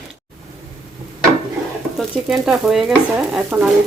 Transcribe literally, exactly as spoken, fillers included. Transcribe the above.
তো চিকেনটা হয়ে গেছে, এখন আমি।